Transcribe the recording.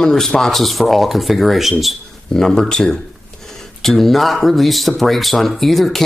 Responses for all configurations. Number 2, do not release the brakes on either.